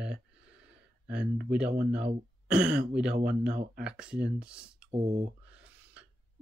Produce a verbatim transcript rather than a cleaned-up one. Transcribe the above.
And we don't want no we don't want no accidents or.